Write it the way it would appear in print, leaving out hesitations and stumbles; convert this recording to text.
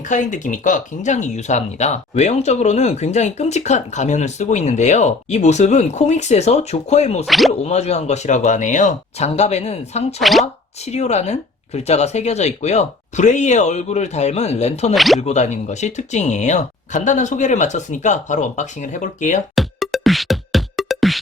카인드 gimmick과 굉장히 유사합니다. 외형적으로는 굉장히 끔찍한 가면을 쓰고 있는데요. 이 모습은 comics에서 조커의 모습을 오마주한 것이라고 하네요. 장갑에는 상처와 치료라는 글자가 새겨져 있고요. 브레이의 얼굴을 닮은 랜턴을 들고 다니는 것이 특징이에요. 간단한 소개를 마쳤으니까 바로 unboxing을 해볼게요.